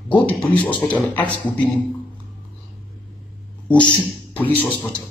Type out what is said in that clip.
Go to police hospital and ask Obinim. Osu Police Hospital.